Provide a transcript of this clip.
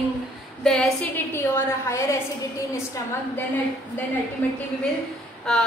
The acidity or a higher acidity in stomach, then ultimately we will